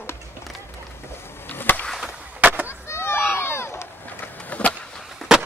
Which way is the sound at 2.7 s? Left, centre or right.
Left.